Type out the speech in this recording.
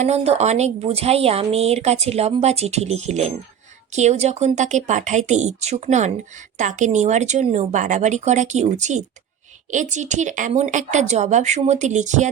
দয়ানন্দ অনেক বুঝাইয়া মেয়ের কাছে লম্বা চিঠি লিখিলেন। কেউ যখন তাকে পাঠাইতে ইচ্ছুক নন, তাকে নেওয়ার জন্য বাড়াবাড়ি করা কি উচিত? এ চিঠির এমন একটা জবাব সুমতি লিখিয়া।